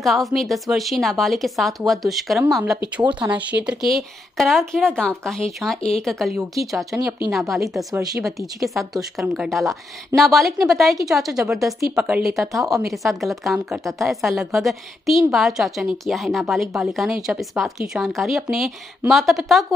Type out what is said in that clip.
गांव में 10 वर्षीय नाबालिग के साथ हुआ दुष्कर्म। मामला पिछोर थाना क्षेत्र के करारखेड़ा गांव का है, जहां एक कलयुगी चाचा ने अपनी नाबालिग 10 वर्षीय भतीजी के साथ दुष्कर्म कर डाला। नाबालिग ने बताया कि चाचा जबरदस्ती पकड़ लेता था और मेरे साथ गलत काम करता था। ऐसा लगभग 3 बार चाचा ने किया है। नाबालिग बालिका ने जब इस बात की जानकारी अपने माता पिता को